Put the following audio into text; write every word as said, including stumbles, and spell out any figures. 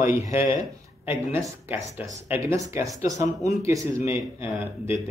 है agnus castus. Agnus castus हम उन केसेस में देते।